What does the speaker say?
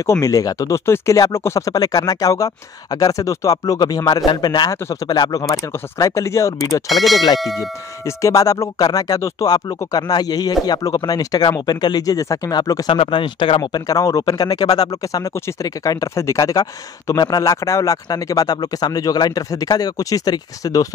को मिलेगा। तो दोस्तों इसके लिए आप लोग को सबसे पहले करना क्या होगा, अगर से दोस्तों आप लोग अभी हमारे चैनल पर नया है तो सबसे पहले आप लोग हमारे चैनल को सब्सक्राइब कर लीजिए और वीडियो अच्छा लगे तो एक लाइक कीजिए। इसके बाद आप लोग को करना क्या है दोस्तों, आप लोग को करना यही है कि आप लोग अपना इंस्टाग्राम ओपन कर लीजिए। जैसा कि मैं आप लोग के सामने अपना इंस्टाग्राम ओपन कर रहा हूँ और ओपन करने के बाद आप लोग के सामने कुछ इस तरीके का इंटरफेस दिखा देगा। तो मैं अपना लॉक हटाया और लॉक हटाने के बाद आप लोग के सामने जो अगला इंटरफेस दिखा देगा कुछ इस तरीके से दोस्तों।